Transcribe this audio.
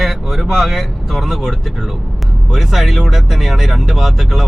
ഒരു ഭാഗം തുറന്ന് കൊടുത്തിട്ടുള്ളൂ. ഒരു സൈഡിലൂടെ തന്നെയാണ് രണ്ട് ഭാഗത്തേക്കുള്ള.